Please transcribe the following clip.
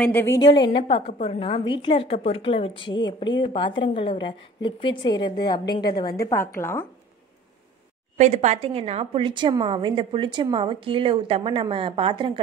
இந்த வீடியோவில் என்ன பார்க்க போகிறோன்னா, வீட்டில் இருக்க பொருட்களை வச்சு எப்படி பாத்திரம் கழுவுற லிக்விட் செய்கிறது அப்படிங்கிறத வந்து பார்க்கலாம். இப்போ இது பார்த்திங்கன்னா புளிச்ச மாவு. இந்த புளிச்ச மாவை கீழே ஊற்றாமல் நம்ம பாத்திரம்